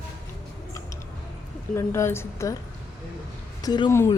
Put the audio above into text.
இரண்டாவது சித்தர் திருமூலர்.